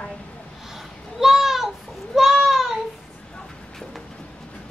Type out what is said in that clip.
Wolf! Wolf!